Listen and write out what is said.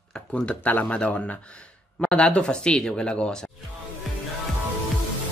a contattare la Madonna. Mi ha dato fastidio quella cosa.